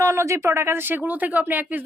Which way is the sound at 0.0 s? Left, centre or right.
Right.